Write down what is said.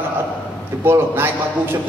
ឥទ្ធិពលអំណាចរបស់ពួកខ្ញុំ។